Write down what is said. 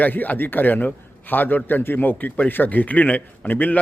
अधिकाऱ्यानं हा जर त्यांची मौखिक परीक्षा घेतली नाही आणि बिल्ला.